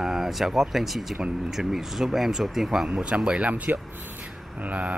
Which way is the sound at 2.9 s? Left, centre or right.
Right.